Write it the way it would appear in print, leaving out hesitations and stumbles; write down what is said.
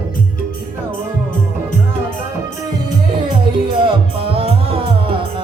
వినవో నా తండ్రి అయ్యప్ప.